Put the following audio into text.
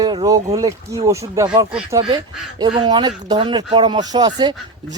রোগ হলে কি ওষুধ ব্যবহার করতে হবে এবং অনেক ধরনের পরামর্শ আছে।